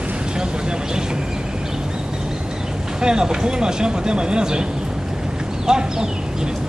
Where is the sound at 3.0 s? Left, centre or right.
Right.